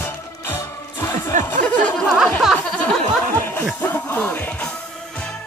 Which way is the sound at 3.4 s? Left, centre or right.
Left.